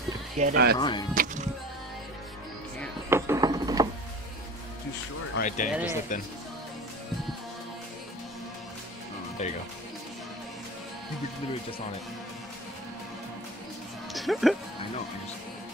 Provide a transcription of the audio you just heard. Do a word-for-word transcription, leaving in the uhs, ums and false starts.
Get it. Alright. Fine. I can't. Too short. All right, Danny, just look then. Oh. There you go. You were literally just on it. I know. I just.